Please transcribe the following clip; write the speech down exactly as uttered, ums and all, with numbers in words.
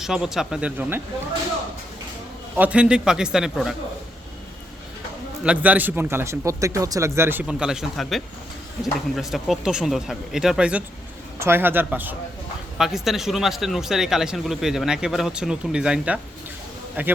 সব হচ্ছে আপনাদের জন্য authentic Pakistani product, luxury chiffon collection. প্রত্যেকটা হচ্ছে luxury chiffon collection থাকবে। এই যে দেখুন, ড্রেসটা কত সুন্দর থাকবে। এটার প্রাইস হচ্ছে ছয় হাজার পাঁচশো। পাকিস্তানি শোরুম আসলে নুরসের এই কালেকশনগুলো পেয়ে যাবেন। একেবারে হচ্ছে নতুন ডিজাইনটা। একেবারে।